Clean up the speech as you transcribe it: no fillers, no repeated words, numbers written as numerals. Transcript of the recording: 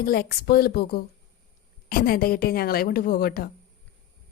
നിങ്ങൾ എക്സ്പോയിൽ പോകൂ. എന്നാ എന്റെ കിട്ടിയ ഞങ്ങളെ കൊണ്ട് പോകട്ടോ.